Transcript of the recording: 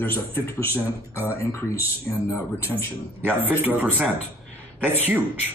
There's a 50% increase in retention. Yeah, 50%. That's huge.